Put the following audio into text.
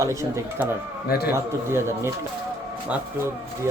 Collection থেকে colour. নেটের? মাত্র 2000, নেট মাত্র।